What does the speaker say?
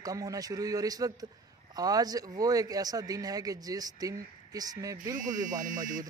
कम होना शुरू हुई और इस वक्त आज वो एक ऐसा दिन है कि जिस दिन इसमें बिल्कुल भी पानी मौजूद।